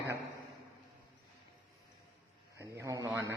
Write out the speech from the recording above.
ครับ อันนี้ห้องนอนนะ